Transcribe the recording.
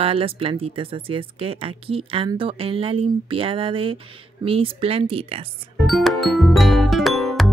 Las plantitas, así es que aquí ando en la limpiada de mis plantitas.